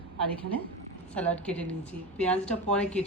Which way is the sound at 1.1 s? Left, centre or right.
Centre.